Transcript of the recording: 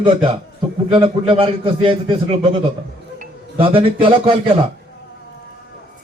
होत्या. तो कुठल्या ना कुठल्या मार्गे कसं यायचं ते सगळं बघत होता. दादांनी त्याला कॉल केला.